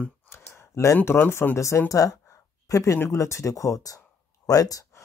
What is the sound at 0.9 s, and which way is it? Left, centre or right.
Speech, left.